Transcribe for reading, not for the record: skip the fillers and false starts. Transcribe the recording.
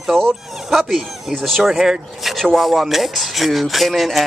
Old puppy. He's a short-haired Chihuahua mix who came in